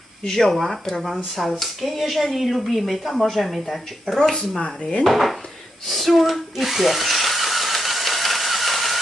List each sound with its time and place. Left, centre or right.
0.3 s speech: centre
0.5 s speech: centre
4.6 s dishes: left
5.1 s speech: centre
5.9 s drill: centre